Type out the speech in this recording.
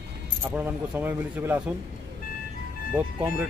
ଆପଣମାନଙ୍କୁ ସମୟ ମିଳିଛି ବୋଲେ ଆସୁନ୍, ବହୁତ କମ୍ ରେଟ୍।